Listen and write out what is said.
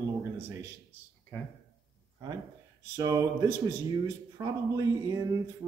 Organizations. Okay. Okay. So this was used probably in